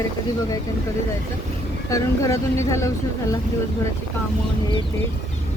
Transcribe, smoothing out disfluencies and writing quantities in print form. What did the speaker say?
कधी बघायचं आणि कधी जायचं, कारण घरातून निघायला उशीर झाला, दिवसभराची कामं हे ते.